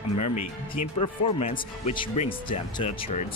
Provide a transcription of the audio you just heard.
A mermaid team performance which brings them to the third